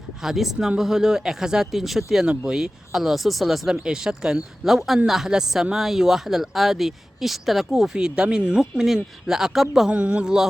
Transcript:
হাদিস নম্বর হলো 1393। আল্লাহ রসুল সাল্লাহ সাল্লাম এরশাদ করেন, লাউ আন্না আহলাস সামাই ওয়া আহলাল আরদি ইশতারাকু ফি দামিন মুকমিনিন লা আকাব্বাহুমুল্লাহ।